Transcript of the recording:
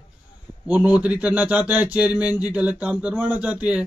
वो नौकरी करना चाहते हैं, चेयरमैन जी गलत काम करवाना चाहते हैं।